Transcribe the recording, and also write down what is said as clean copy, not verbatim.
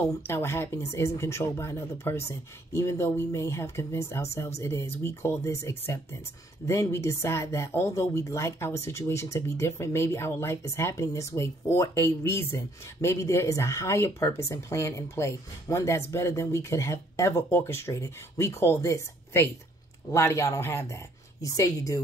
Our happiness isn't controlled by another person, even though we may have convinced ourselves it is. We call this acceptance. Then we decide that although we'd like our situation to be different, maybe our life is happening this way for a reason. Maybe there is a higher purpose and plan in play, one that's better than we could have ever orchestrated. We call this faith. A lot of y'all don't have that. You say you do.